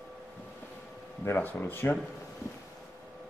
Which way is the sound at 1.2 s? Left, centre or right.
Left.